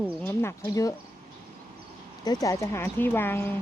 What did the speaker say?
สูงน้ำหนักเขาเยอะ เดี๋ยวจ๋าจะหาที่วาง